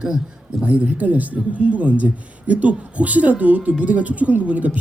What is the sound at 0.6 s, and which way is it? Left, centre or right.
Speech, right.